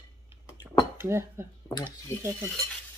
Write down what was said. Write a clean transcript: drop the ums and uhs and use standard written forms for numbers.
Yeah.